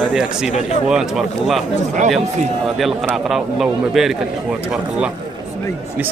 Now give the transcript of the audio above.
هذه كسيبه الاخوان تبارك الله، ديال القراقره، اللهم بارك الاخوان تبارك الله.